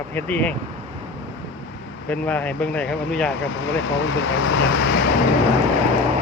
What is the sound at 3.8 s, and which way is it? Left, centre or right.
Speech, left.